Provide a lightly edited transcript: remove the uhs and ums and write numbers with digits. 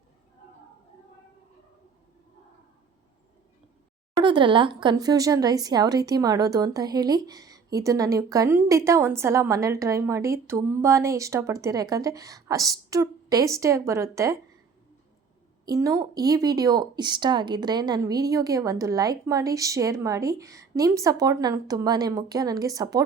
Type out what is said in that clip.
ನೋಡಿದ್ರಲ್ಲ confusion rice ಯಾವ ರೀತಿ ಮಾಡೋದು ಅಂತ ಹೇಳಿ. ಇದನ್ನು ನೀವು ಖಂಡಿತ ಒಂದು ಸಲ ಮನೇಲಿ ಟ್ರೈ ಮಾಡಿ ತುಂಬಾ ಇಷ್ಟಪಡ್ತೀರ, ಯಾಕಂದರೆ ಅಷ್ಟು ಟೇಸ್ಟಿಯಾಗಿ ಬರುತ್ತೆ. ಇನ್ನು ಈ ವಿಡಿಯೋ ಇಷ್ಟ ಆಗಿದ್ದರೆ ನನ್ನ ವಿಡಿಯೋಗೆ ಒಂದು ಲೈಕ್ ಮಾಡಿ, ಶೇರ್ ಮಾಡಿ. ನಿಮ್ಮ ಸಪೋರ್ಟ್ ನನಗೆ ತುಂಬಾ ಮುಖ್ಯ, ನನಗೆ ಸಪೋರ್ಟ್.